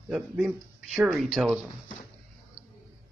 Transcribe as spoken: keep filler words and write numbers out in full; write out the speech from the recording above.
Be sure he tells them.